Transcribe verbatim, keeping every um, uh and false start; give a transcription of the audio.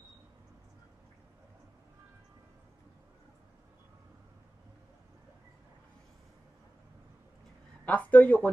After you